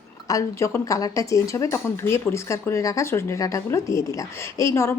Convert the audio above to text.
আলু যখন কালারটা চেঞ্জ হবে তখন ধুয়ে পরিষ্কার করে রাখা সজনে ডাঁটাগুলো দিয়ে দিলাম। এই নরম।